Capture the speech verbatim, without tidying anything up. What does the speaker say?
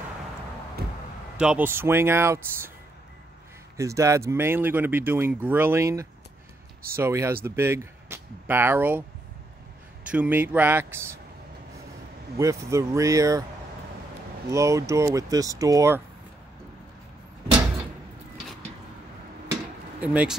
Double swing outs. His dad's mainly gonna be doing grilling, so he has the big barrel, two meat racks with the rear load door with this door. It makes